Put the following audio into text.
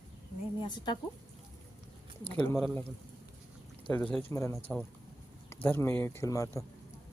नाही, मी असं टाकू. खेळ मारायला लागेल त्या दुसऱ्याची मारा नाचावर. धर, मी खेळ मारतो.